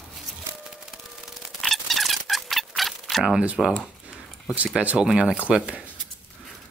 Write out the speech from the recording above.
Round as well. Looks like that's holding on a clip.